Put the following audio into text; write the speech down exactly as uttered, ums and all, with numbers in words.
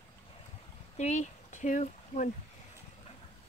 Three, two, one.